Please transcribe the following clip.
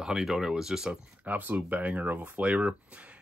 The honey donut was just an absolute banger of a flavor.